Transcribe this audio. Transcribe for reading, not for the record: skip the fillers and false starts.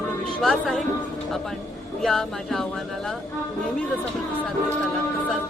विश्वास आहे, आपण या माझ्या आव्हानाला नेहमी जसा प्रतिसाद देत आला तसाच.